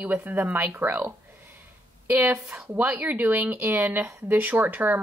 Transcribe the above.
With the micro. If what you're doing in the short term